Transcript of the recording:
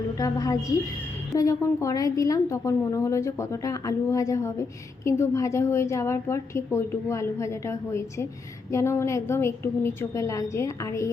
আলুটা ভাজি। যখন কড়াই দিলাম তখন মনে হলো যে কতটা আলু ভাজা হবে, কিন্তু ভাজা হয়ে যাওয়ার পর ঠিক ওইটুকু আলু ভাজাটা হয়েছে, যেন মানে একদম একটুখানি চোখে লাগছে। আর এই।